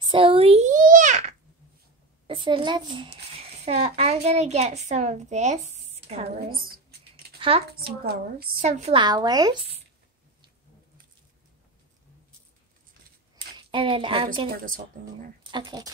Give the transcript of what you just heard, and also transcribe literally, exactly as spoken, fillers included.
So yeah. So let's, so I'm gonna get some of this color. Flowers. Huh? Some flowers. Some flowers. And then I'm gonna Here, just pour this whole thing in there. Okay.